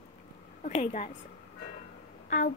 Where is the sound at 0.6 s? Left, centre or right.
Left.